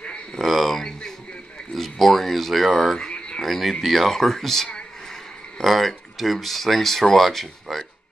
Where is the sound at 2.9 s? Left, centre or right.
Centre.